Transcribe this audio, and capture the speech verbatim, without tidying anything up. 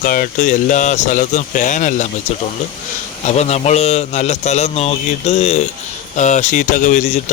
ആയിട്ട് എല്ലാ സ്ഥലത്തും ഫാനെല്ലാം വെച്ചിട്ടുണ്ട്. അപ്പോൾ നമ്മൾ നല്ല സ്ഥലം നോക്കിയിട്ട് ഷീറ്റൊക്കെ വിരിച്ചിട്ട്.